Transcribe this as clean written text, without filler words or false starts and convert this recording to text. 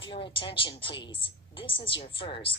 Your attention, please. This is your first.